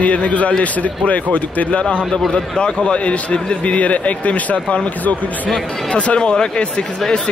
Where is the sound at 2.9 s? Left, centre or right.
Left.